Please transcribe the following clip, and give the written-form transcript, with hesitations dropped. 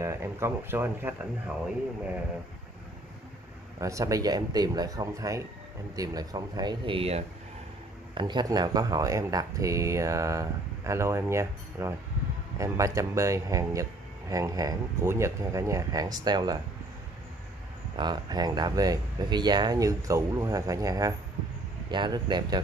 Em có một số anh khách ảnh hỏi mà sao bây giờ em tìm lại không thấy, em tìm lại không thấy thì anh khách nào có hỏi em đặt thì alo em nha. Rồi em 300B hàng Nhật, hàng hãng của Nhật nha cả nhà, hãng Stellar. Đó, hàng đã về với cái giá như cũ luôn ha cả nhà ha, giá rất đẹp cho.